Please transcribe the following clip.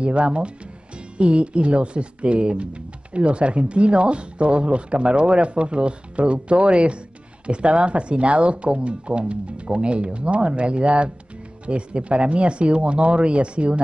Llevamos y los argentinos, todos los camarógrafos, los productores, estaban fascinados con ellos, ¿no? En realidad, para mí ha sido un honor y ha sido una